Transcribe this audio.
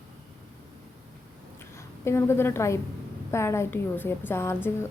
പിന്നെ നമുക്കിതൊരു try പാഡായിട്ട് use ചെയ്യാം. അപ്പോൾ ചാർജ്.